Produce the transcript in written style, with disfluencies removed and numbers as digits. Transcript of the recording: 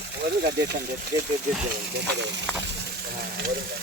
वरून का देत देत देत देत देत देत. हा, वरून.